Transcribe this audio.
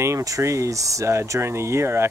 Same trees during the year.